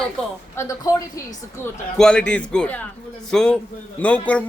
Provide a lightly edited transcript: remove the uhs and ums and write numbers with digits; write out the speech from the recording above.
And the quality is good. Quality is good. Yeah. So no.